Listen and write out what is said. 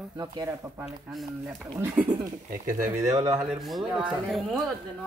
No quiere al papá Alexander, no le pregunte. Es que ese video le va a salir mudo, Le va a salir mudo, no.